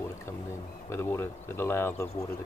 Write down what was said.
Water comes in, where the water that allow the water to